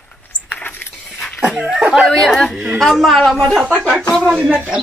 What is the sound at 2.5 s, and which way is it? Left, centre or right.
Speech, centre.